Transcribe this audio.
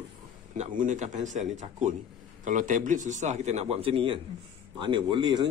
Nak menggunakan pensel ni, charcoal ni. Kalau tablet susah kita nak buat macam ni kan. Mana boleh sebenarnya.